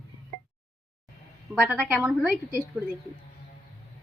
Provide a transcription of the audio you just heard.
বাটাটা কেমন হলো একটু টেস্ট করে দেখি।